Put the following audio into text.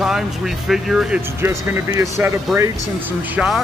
Times we figure it's just going to be a set of brakes and some shocks.